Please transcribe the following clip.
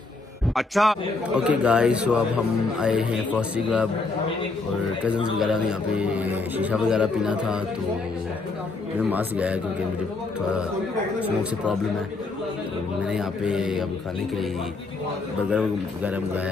अच्छा। Okay guys, सो अब हम आए हैं फ्रॉस्टी क्लब और कज़न्स वगैरह ने यहाँ पे शीशा वगैरह पीना था, तो मैं मास्क गया क्योंकि मुझे थोड़ा स्मोक से प्रॉब्लम है। तो मैंने यहाँ पे अब खाने के लिए बर्गर वगैरह मंगाया।